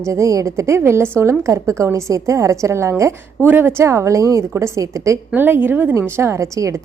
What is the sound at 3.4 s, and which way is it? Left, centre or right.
Speech, right.